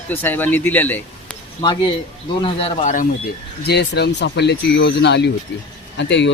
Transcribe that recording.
साहेबांनी दिलेलं आहे. मागे 2012मध्ये जे श्रम साफल्याची योजना आली होती आणि त्या.